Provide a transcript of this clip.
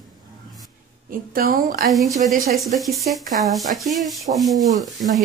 Então, a gente vai deixar isso daqui secar. Aqui, como na